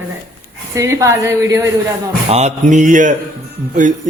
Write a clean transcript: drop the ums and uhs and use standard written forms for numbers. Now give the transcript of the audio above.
അച്ഛന് പാചക വീഡിയോ വരൂലെന്ന്. ആത്മീയ.